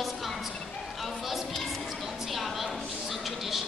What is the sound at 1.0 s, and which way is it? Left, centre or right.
Music, centre.